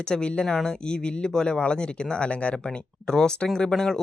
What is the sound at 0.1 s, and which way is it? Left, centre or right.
Speech, centre.